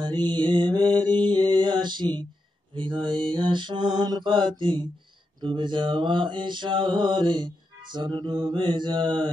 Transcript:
হারিয়ে বেরিয়ে আসি, হৃদয়ে আসন পাতি, ডুবে যাওয়া এ শহরে চল ডুবে যায়।